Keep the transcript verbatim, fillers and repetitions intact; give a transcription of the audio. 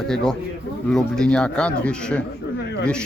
Takiego lubliniaka dwieście, dwieście.